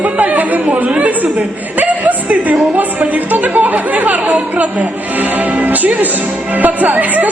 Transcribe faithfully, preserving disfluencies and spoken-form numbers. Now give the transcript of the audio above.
Питай, бо не можу. Іди сюди. Та відпусти ти його, господі, хто такого негарного вкраде? Чуєш, пацан, скажи.